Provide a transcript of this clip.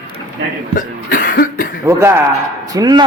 ఒక చిన్న